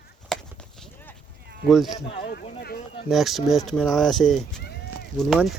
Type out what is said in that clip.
ગુલ. Next batsman આવ્યા છે ગુણવંત.